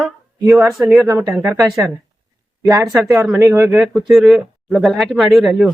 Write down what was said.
ಈ ವರ್ಷ ನೀರು ನಮ್ಗೆ ಟ್ಯಾಂಕರ್ ಕಳ್ಸ್ಯಾರ. ಎರಡು ಸರ್ತಿ ಅವ್ರ ಮನೆಗೆ ಹೋಗಿ ಕೂತೀವ್ರಿ, ಗಲಾಟೆ ಮಾಡೀವ್ರಿ ಅಲ್ಲಿ.